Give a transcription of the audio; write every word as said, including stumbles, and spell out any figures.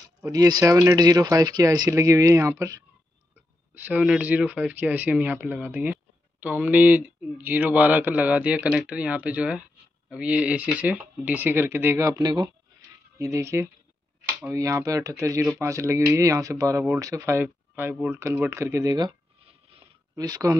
और ये seven eight zero five की आई सी लगी हुई है यहाँ पर, seven eight zero five की आई सी हम यहाँ पर लगा देंगे। तो हमने ये जीरो बारह का लगा दिया कनेक्टर यहाँ पे जो है। अब ये ए सी से डी सी करके देगा अपने को, ये देखिए। और यहाँ पे अठहत्तर जीरो पाँच लगी हुई है, यहाँ से बारह वोल्ट से five five volt convert करके देगा। तो इसको हम।